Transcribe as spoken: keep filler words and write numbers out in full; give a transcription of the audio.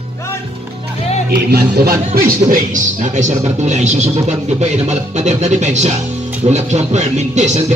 Iman to man, face to face. Na kay Sir Bartula, isusubukan gibay na malapader na depensa. Walang jumper, mintis ang